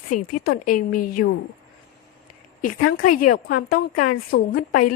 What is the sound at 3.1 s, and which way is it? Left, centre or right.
A woman's voice, left.